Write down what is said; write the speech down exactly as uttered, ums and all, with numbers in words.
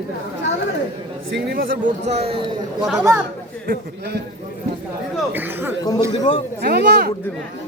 চিংড়ি মাছের বোট চাই, কম্বল দিব, চিংড়ি মাছের বোট দিব।